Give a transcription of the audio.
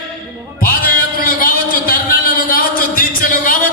పాదయాత్రలు కావచ్చు, ధర్నాలు కావచ్చు, దీక్షలు కావచ్చు.